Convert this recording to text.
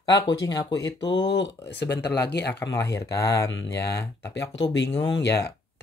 Kak, kucing aku itu sebentar lagi akan melahirkan ya. Tapi aku tuh bingung ya.